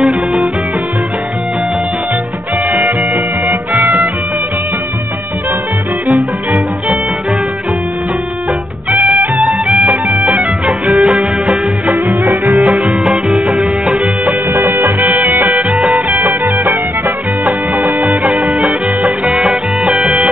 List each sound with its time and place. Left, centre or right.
0.0 s music: centre
9.4 s music: centre
10.9 s music: centre
12.5 s music: centre
14.5 s music: right
18.2 s music: centre